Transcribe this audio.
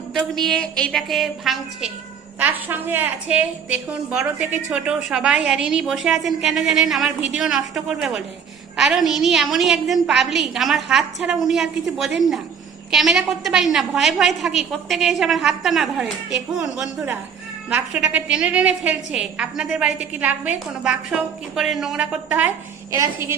উদ্যোগ নিয়ে এইটাকে ভাঙছে। তার সঙ্গে আছে দেখুন বড় থেকে ছোট সবাই। আর ইনি বসে আছেন কেন জানেন? আমার ভিডিও নষ্ট করবে বলে। কারণ ইনি এমনই একজন পাবলিক, আমার হাত ছাড়া উনি আর কিছু বোঝেন না। ক্যামেরা করতে পারি না, ভয়ে ভয়ে থাকি, করতে গিয়ে এসে আমার হাতটা না ধরে। দেখুন বন্ধুরা, বাক্সটাকে টেনে টেনে ফেলছে। আপনাদের বাড়িতে কি লাগবে কোনো বাক্স কি করে নোংরা করতে হয় এরা শিখে।